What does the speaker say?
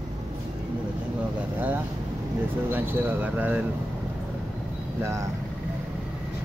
La tengo agarrada. De esos ganchos de agarrar la.